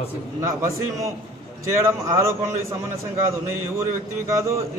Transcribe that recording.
వసీము చేయడం ఆరోపణలు సమంజసం కాదు. నీ ఊరి వ్యక్తివి కాదు.